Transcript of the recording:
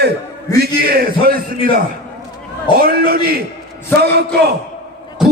위기에 서 있습니다. 언론이 썩었고.